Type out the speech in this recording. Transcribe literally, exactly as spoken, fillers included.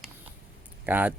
Kat.